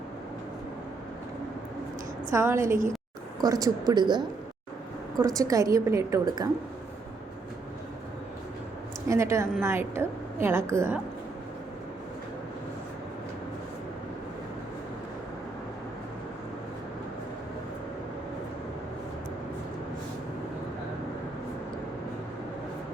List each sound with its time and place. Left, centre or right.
2.3 s a woman's voice: centre
9.0 s a woman's voice: centre